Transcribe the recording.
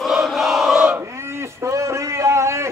Η ιστορία.